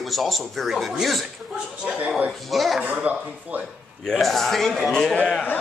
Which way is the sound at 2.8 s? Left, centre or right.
Right.